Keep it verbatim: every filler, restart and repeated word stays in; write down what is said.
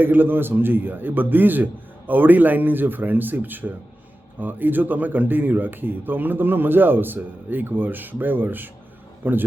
એટલે તમે સમજી ગયા. એ બધી જ અવળી લાઇનની જે ફ્રેન્ડશીપ છે અ, એ જો તમે કન્ટિન્યુ રાખી તો અમને તમને મજા આવશે એક વર્ષ, બે વર્ષ પણ.